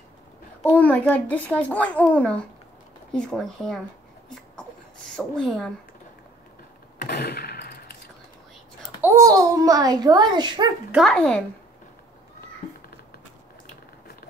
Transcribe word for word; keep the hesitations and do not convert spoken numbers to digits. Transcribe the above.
Oh my god, this guy's going, oh no. He's going ham. He's going so ham. He's going way too, oh my god, the sheriff got him.